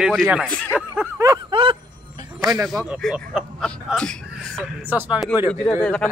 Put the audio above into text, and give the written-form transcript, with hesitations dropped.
দিয়া নাই, হয় নাই কওক? চশমা কৈ দিয়ক।